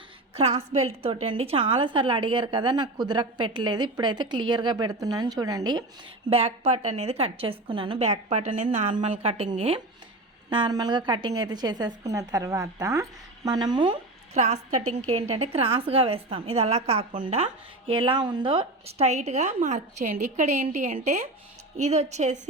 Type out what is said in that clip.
Cross belt తోటి అండి. చాలాసార్లు అడిగారు కదా, నాకు కుదరక పెట్టలేదు. ఇప్పుడైతే క్లియర్గా పెడుతున్నాను చూడండి. బ్యాక్ పార్ట్ అనేది కట్ చేసుకున్నాను. బ్యాక్ పార్ట్ అనేది నార్మల్ కటింగే. నార్మల్గా కటింగ్ అయితే చేసేసుకున్న తర్వాత మనము క్రాస్ కటింగ్కి ఏంటంటే క్రాస్గా వేస్తాం. ఇది అలా కాకుండా ఎలా ఉందో స్ట్రైట్గా మార్క్ చేయండి. ఇక్కడ ఏంటి అంటే ఇది వచ్చేసి.